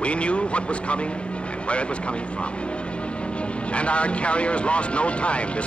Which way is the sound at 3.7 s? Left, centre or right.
Left.